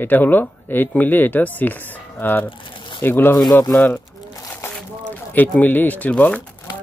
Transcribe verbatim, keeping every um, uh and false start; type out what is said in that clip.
এটা হলো এইট মিলি, এটা সিক্স। আর এগুলো হইলো আপনার eight milli still বল।